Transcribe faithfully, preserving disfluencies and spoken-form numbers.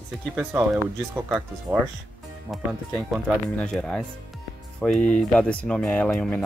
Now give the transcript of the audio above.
Esse aqui, pessoal, é o Discocactus Horsch, uma planta que é encontrada em Minas Gerais. Foi dado esse nome a ela em homenagem.